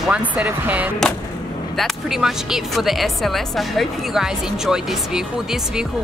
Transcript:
One set of hands. That's pretty much it for the SLS. I hope you guys enjoyed this vehicle. This vehicle